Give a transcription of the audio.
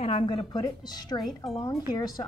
And I'm going to put it straight along here, so